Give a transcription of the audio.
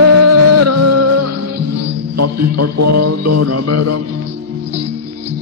Tafika kwa Guantanamera.